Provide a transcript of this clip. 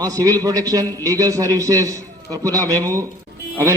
మా civil protection legal services తరఫున మేము.